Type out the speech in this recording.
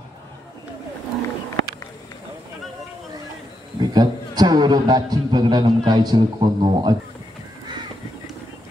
മികച്ച ഒരു ബാറ്റിംഗ് പ്രകടനം കാഴ്ചവെക്കുന്നു.